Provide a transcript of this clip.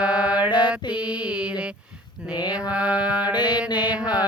રડતી રે, નેહડે.